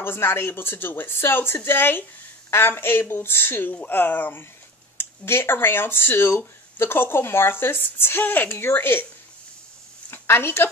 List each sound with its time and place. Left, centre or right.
0.0 s speech: left
10.1 s a woman's voice: left